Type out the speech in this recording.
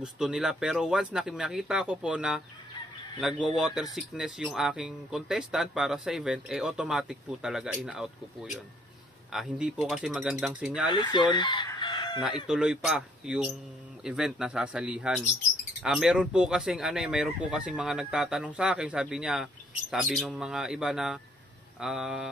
Gusto nila. Pero once na makita ko po na nagwa-water sickness yung aking contestant para sa event, eh automatic po talaga ina-out ko po yun. Hindi po kasi magandang sinyalis yon na ituloy pa yung event na sasalihan. Meron po kasing mga nagtatanong sa akin, sabi ng mga iba na